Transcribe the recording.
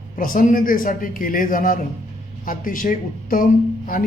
प्रसन्नतेसाठी केले जाणारं अतिशय उत्तम आणि.